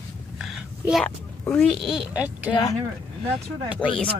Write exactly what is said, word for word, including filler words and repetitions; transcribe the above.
Yeah, we eat at the Yeah, I never, that's what I've heard Blaze. about.